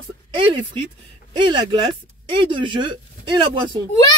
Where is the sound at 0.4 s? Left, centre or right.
Centre.